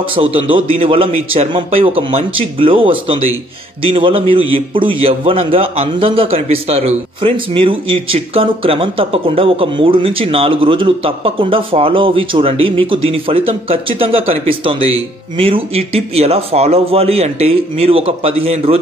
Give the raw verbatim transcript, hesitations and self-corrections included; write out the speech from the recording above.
అవుతుందో దీనివల్ల మీ చర్మంపై ఒక మంచి గ్లో వస్తుంది. దీనివల్ల మీరు ఎప్పుడూ యవ్వనంగా అందంగా కనిపిస్తారు. ఫ్రెండ్స్, మీరు ఈ చిట్కాను క్రమం తప్పకుండా ఒక మూడు నుంచి నాలుగు రోజులు తప్పకుండా ఫాలో అవి చూడండి. మీకు దీని ఫలితం ఖచ్చితంగా కనిపిస్తుంది. మీరు ఈ టిప్ ఎలా ఫాలో అవ్వాలి అంటే మీరు ఒక పదిహేను రోజులు.